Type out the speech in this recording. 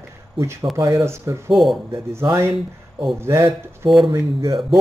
which Papyrus performed. The design of that forming